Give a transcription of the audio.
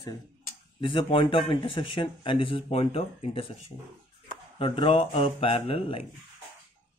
This is a point of intersection and this is point of intersection. Now draw a parallel line.